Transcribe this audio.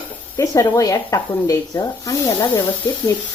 ते सर्व यात टाकून द्यायचं आणि याला व्यवस्थित मिक्स.